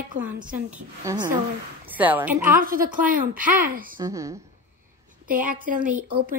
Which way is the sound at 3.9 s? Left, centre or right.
Centre.